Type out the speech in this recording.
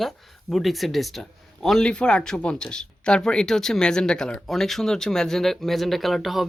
বুটিক্সের ড্রেসটা only for 850। তারপর এটা হচ্ছে ম্যাজেন্ডা কালার, অনেক সুন্দর হচ্ছে ম্যাজেন্ডা কালারটা হবে।